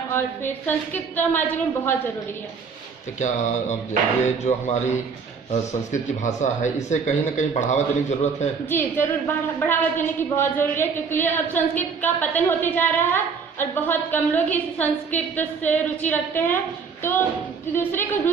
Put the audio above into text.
और फिर संस्कृत तो हमारे जीवन में बहुत ज़रूरी है। तो क्या ये जो हमारी संस्कृत की भाषा है, इसे कहीं ना कहीं बढ़ावा देने की ज़रूरत है? जी ज़रूर, बढ़ावा देने की बहुत ज़रूरी है, क्योंकि अब संस्कृत का पतन होते जा रहा है और बहुत कम लोग ही संस्कृत से रुचि रखते हैं, तो दूसरे को।